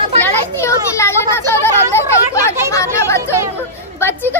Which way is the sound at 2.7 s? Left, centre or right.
Centre.